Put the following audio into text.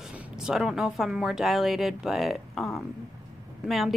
So I don't know if I'm more dilated, but man,